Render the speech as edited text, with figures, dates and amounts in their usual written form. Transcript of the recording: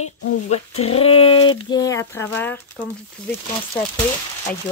On voit très bien à travers, comme vous pouvez constater. Aïe.